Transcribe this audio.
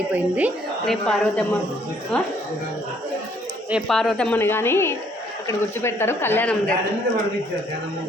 అయిపోయింది. రేపు పార్వతమ్మ, రేపు పార్వతమ్మని కానీ అక్కడ గుర్తుపెడతారు. కళ్యాణం రేపు.